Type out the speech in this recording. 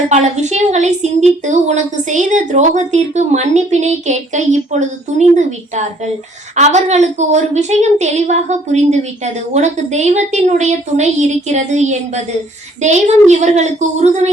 பல விஷயங்களை சிந்தித்து உனக்கு செய்த துரோகத்திற்கு மன்னிப்பினை கேட்க இப்பொழுது துணிந்து விட்டார்கள். அவர்களுக்கு ஒரு விஷயம் தெளிவாக புரிந்துவிட்டது, உனக்கு தெய்வத்தினுடைய துணை இருக்கிறது என்பது. தெய்வம் இவர்களுக்கு உறுதுணை.